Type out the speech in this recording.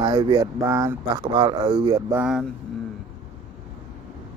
វាអត់បានប៉ះក្បាលឪវាអត់បាន។